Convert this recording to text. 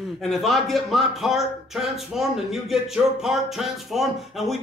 And if I get my part transformed and you get your part transformed, and we